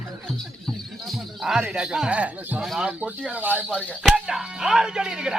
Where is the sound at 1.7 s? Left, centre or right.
Centre.